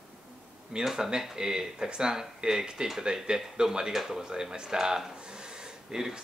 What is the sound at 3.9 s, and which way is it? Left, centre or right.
Speech, centre.